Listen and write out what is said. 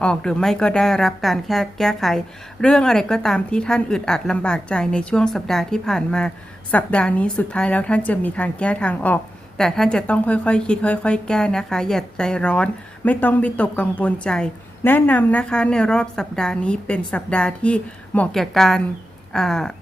ออกหรือไม่ก็ได้รับการแก้ไข เรื่องอะไรก็ตามที่ท่านอึดอัดลำบากใจในช่วงสัปดาห์ที่ผ่านมา สัปดาห์นี้สุดท้ายแล้วท่านจะมีทางแก้ทางออก แต่ท่านจะต้องค่อยๆคิดค่อย ๆ แก้นะคะ อย่าใจร้อน ไม่ต้องวิตกกังวลใจ แนะนำนะคะในรอบสัปดาห์นี้เป็นสัปดาห์ที่เหมาะแก่การ